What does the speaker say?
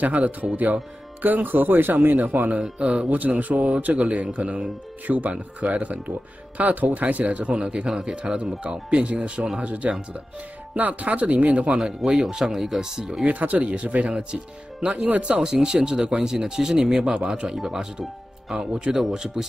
像它的头雕跟和会上面的话呢，我只能说这个脸可能 Q 版可爱的很多。它的头抬起来之后呢，可以看到可以抬到这么高，变形的时候呢，它是这样子的。那它这里面的话呢，我也有上了一个细油，因为它这里也是非常的紧。那因为造型限制的关系呢，其实你没有办法把它转180度啊，我觉得我是不。